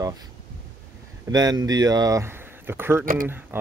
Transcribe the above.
And then the curtain,